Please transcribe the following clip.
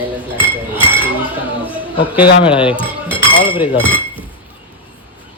लागतं 24-50. ओके, काम आहे, direct all Brezza.